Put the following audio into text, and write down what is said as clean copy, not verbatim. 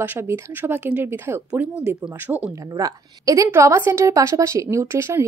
বিধানসভা কেন্দ্রের বিধায়ক পরিমল দেববর্মা সহ অন্যান্যরা। এদিন ট্রমা সেন্টারের পাশাপাশি নিউট্রিশন।